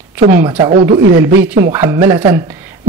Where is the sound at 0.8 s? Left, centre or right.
Right.